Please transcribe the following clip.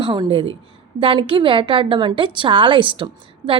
ఉండేది. దానికి వేటాడడం అంటే చాలా ఇష్టం. దాని.